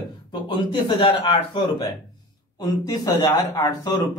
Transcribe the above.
तो 29,800 रुपए, 29,800 रुपए।